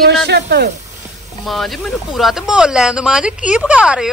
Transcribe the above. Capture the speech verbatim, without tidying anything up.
माँ जी मैनू पूरा तो बोल लैन दो। माँ जी की पका रहे हो?